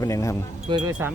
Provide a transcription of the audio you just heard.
เป็นหยังครับ เปิดไว้สาม